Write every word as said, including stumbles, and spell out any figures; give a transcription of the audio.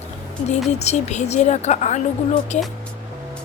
দিয়ে দিচ্ছি ভেজে রাখা আলুগুলোকে।